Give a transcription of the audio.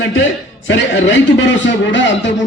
అంటే సరే, రైతు భరోసా కూడా అంతకుముందు.